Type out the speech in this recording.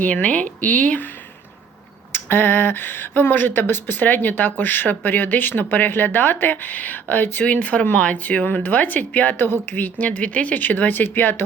І ви можете безпосередньо також періодично переглядати цю інформацію. 25 квітня 2025.